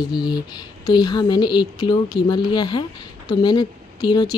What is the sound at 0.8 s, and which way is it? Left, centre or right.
Speech, centre.